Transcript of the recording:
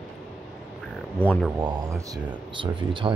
Wonderwall, that's it. So if you type